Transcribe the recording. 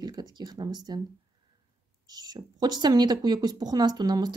Кілька таких намистин. Хочеться мені таку якусь пухнасту намистину.